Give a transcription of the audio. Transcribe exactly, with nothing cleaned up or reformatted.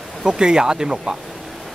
腹肌廿一點六八。